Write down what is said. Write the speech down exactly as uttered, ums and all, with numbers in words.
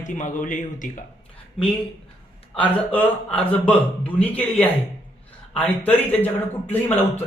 माहिती मागवली होती का? मी अर्ज अ, अर्ज ब दोन्ही केलेली आहे आणि तरी त्यांच्याकडे कुठलंही मला उत्तर.